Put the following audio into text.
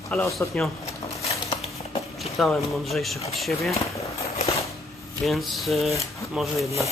Ale ostatnio czytałem mądrzejszych od siebie, więc może jednak.